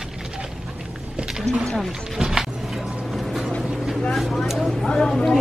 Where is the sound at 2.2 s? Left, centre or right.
Centre.